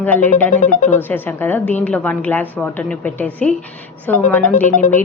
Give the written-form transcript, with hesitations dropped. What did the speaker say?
Lid అనేది close చేసాం కదా, దీంట్లో 1 గ్లాస్ వాటర్ని పెట్టేసి సో మనం దీన్ని.